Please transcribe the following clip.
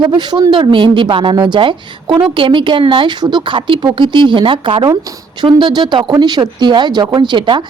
সুন্দর মেহেন্দি বানানো যায়, কোনো কেমিক্যাল নয়, শুধু খাঁটি প্রকৃতির হেনা। কারণ সৌন্দর্য তখনই সত্যি হয় যখন সেটা।